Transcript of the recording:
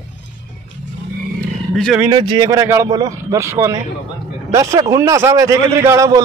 बीजो विनोद जी, एक बार गाळो बोलो दर्शकों ने। दर्शक हुणना चावे थे कितनी गाळो बोलो।